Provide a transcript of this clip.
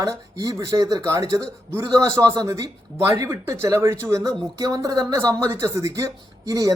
ഈ വിഷയത്തിൽ കാണിച്ചത്. ദുരിതാശ്വാസ നിധി വഴിവിട്ട് ചെലവഴിച്ചു എന്ന് മുഖ്യമന്ത്രി തന്നെ സമ്മതിച്ച സ്ഥിതിക്ക് ഇനി